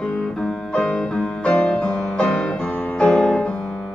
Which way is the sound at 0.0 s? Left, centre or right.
Centre.